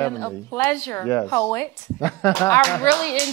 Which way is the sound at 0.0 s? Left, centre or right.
Left.